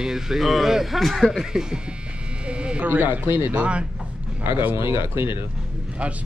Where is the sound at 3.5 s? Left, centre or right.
Right.